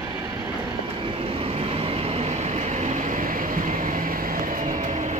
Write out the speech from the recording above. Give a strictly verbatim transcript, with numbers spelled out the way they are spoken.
(no speech)